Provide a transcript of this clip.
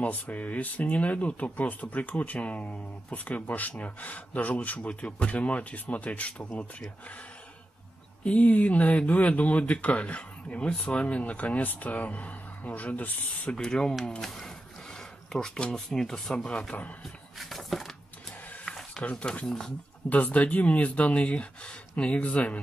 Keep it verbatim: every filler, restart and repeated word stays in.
Свою. Если не найду, то просто прикрутим, пускай башня. Даже лучше будет ее поднимать и смотреть, что внутри. И найду, я думаю, декаль. И мы с вами наконец-то уже соберем то, что у нас недособрато. Скажем так, досдадим несданный на экзамен.